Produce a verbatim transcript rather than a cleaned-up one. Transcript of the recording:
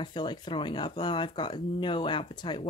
I feel like throwing up. Oh, I've got no appetite.